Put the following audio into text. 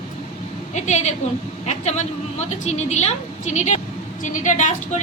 এতে দেখুন 1 চামচ মতো চিনি দিলাম। চিনিটা ডাস্ট করে।